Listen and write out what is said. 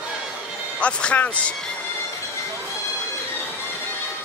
Afghaans.